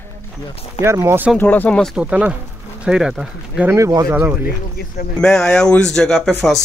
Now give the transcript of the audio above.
यार मौसम थोड़ा सा मस्त होता ना, सही रहता, गर्मी बहुत ज़्यादा हो रही है। मैं आया हूँ इस जगह पे फर्स्ट।